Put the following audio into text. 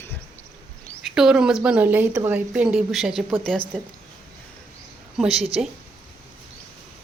Store रूमच बनवले. इथं बघा, ही पेंडी भुशाचे पोते असतात म्हशीचे.